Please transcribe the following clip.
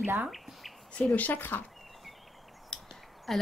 Là, c'est le chakra.